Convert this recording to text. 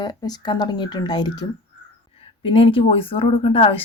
വിശക്കാൻ തുടങ്ങിയിട്ടുണ്ടായിരിക്കും. പിന്നെ എനിക്ക് voice over കൊടുക്കേണ്ട ആവശ്യം.